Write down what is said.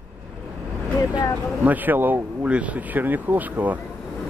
Начало улицы Черняховского.